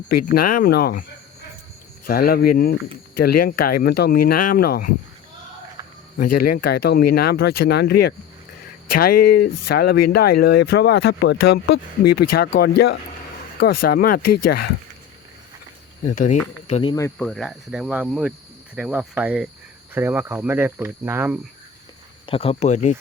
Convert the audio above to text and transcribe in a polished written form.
ปิดน้ำเนาะ สารวินจะเลี้ยงไก่มันต้องมีน้ำเนาะ มันจะเลี้ยงไก่ต้องมีน้ำเพราะฉะนั้นเรียก ใช้สารวินได้เลย เพราะว่าถ้าเปิดเทอมปุ๊บมีประชากรเยอะ ก็สามารถที่จะ ตัวนี้ไม่เปิดละแสดงว่ามืดแสดงว่าไฟ แสดงว่าเขาไม่ได้เปิดน้ำ ถ้าเขาเปิดนี่